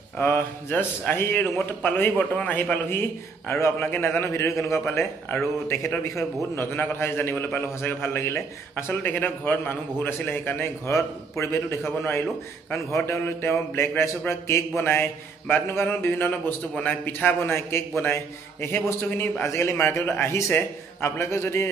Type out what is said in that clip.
Just আহি ৰুমত পালোহি, বৰ্তমান আহি পালোহি। আৰু আপোনালোকে নাজানো ভিডিঅ'টো কেনেকুৱা পালে, আৰু তেখেতৰ বিষয়ে বহুত নজনা কথা জানিবলৈ পালোঁ, সঁচাকৈ ভাল লাগিলে। আচলতে তেখেতৰ ঘৰত মানুহ বহুত আছিলে, সেইকাৰণে ঘৰত পৰিৱেশটো দেখুৱাব নোৱাৰিলোঁ, কাৰণ ঘৰত তেওঁ ব্লেক ৰাইচৰ পৰা কেক বনায় বা তেনেকুৱা ধৰণৰ বিভিন্ন ধৰণৰ বস্তু বনায়, পিঠা বনায়, কেক বনায়। সেই বস্তুখিনি আজিকালি মাৰ্কেটত আহিছে। আপোনালোকে যদি